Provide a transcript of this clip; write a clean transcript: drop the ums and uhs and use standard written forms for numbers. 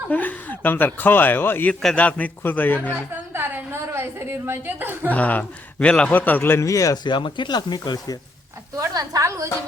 તમ તાર ખવાય હો, ઈ જ કઈ દાંત નહીં ખોદાય એમ એને. તમ તારે નરવાય શરીરમાં કે તો. હા, વેલા હોતા જ લઈને વી હશે. આમાં કેટલાક નીકળશે? આ તોડવાનું ચાલુ હજી.